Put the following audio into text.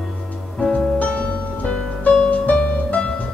(no speech)